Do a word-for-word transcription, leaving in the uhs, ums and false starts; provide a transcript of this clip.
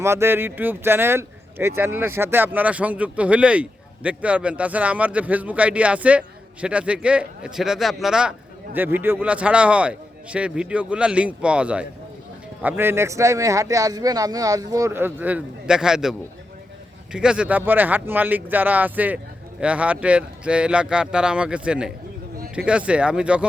আমাদের YouTube channel, এই চ্যানেলের সাথে আপনারা সংযুক্ত হলেই দেখতে পারবেন। তাছাড়া আমার যে ফেসবুক আইডি আছে সেটা থেকে সেটাতে আপনারা যে ভিডিওগুলো ছাড়া হয় সেই ভিডিওগুলো লিঙ্ক পাওয়া যায়। আপনি নেক্সট টাইম এই হাটে আসবেন, আমিও আসবো, দেখায় দেবো, ঠিক আছে। তারপরে হাট মালিক যারা আছে হাটের এলাকার, তারা আমাকে চেনে, ঠিক আছে। আমি যখন